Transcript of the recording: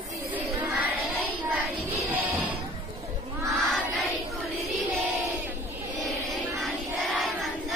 மழலை வடிவிலே மார்கழி குளிரிலே ஏழை மனிதராய்.